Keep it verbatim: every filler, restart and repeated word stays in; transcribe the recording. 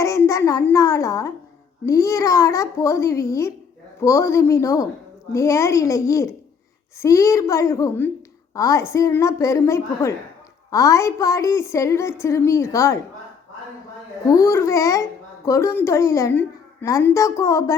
நிறைந்த நன்னாளா நீராடப் போதுவீர் போதுமினோ நேரிழையீர். சீர்பல்கும் சீர்னா பெருமை புகழ். ஆய்ப்பாடி செல்வச் சிறுமீர்காள். கூர்வேல் கொடுந்தொழிலன் நந்தகோபன்.